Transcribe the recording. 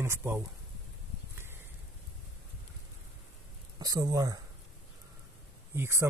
Впав. Сова їх сам.